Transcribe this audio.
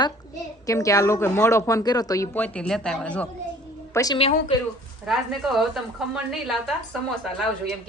કેમ કે આ લોકોએ મોડો ફોન કર્યો તો એ પોતે લેતા આવ્યા. જો પછી મેં શું કર્યું, રાજને કહું હવે તમે ખમણ નહીં લાવતા, સમોસા લાવજો એમ.